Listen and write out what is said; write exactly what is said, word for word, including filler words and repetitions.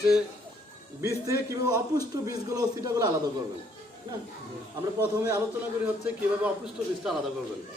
বীজ থেকে কিভাবে অপুষ্ট বীজগুলো ছিটাগুলো আলাদা করবেন না, আমরা প্রথমে আলোচনা করি হচ্ছে কিভাবে অপুষ্ট বীজটা আলাদা করবেন।